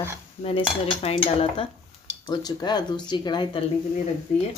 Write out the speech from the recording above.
मैंने इसमें रिफाइंड डाला था, हो चुका है। दूसरी कढ़ाई तलने के लिए रख दी है।